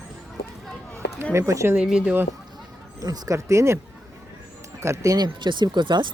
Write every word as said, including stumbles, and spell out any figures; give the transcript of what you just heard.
Ми почали відео з картини. Картини часів козацтва.